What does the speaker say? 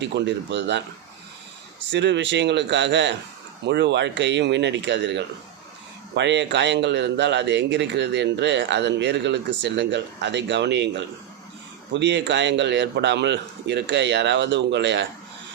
கொண்டிருப்பது தான். சிறு விஷயங்களுக்காக முழு வாழ்க்கையையும் வீணடிக்காதீர்கள். பழைய காயங்கள் இருந்தால் அது எங்கிருக்கிறது என்று அதன் வேர்களுக்கு செல்லுங்கள், அதை கவனியுங்கள். புதிய காயங்கள் ஏற்படாமல் இருக்க யாராவது உங்களை